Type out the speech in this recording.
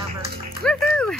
Woohoo!